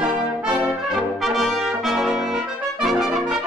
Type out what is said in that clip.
(no speech)